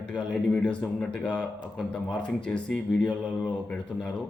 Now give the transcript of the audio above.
లేని వీడియోస్ని ఉన్నట్టుగా కొంత మార్ఫింగ్ చేసి వీడియోలలో పెడుతున్నారు.